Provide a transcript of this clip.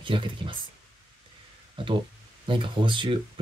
開けてきます。あと、何か報酬、